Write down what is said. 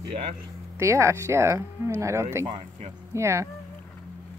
The ash? The ash, yeah. I mean, I don't think... Very fine, yeah. Yeah.